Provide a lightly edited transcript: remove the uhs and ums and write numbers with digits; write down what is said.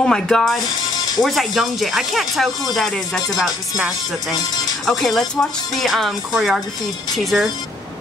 Oh my god. Or is that Youngjae? I can't tell who that is that's about to smash the thing. Okay, let's watch the choreography teaser.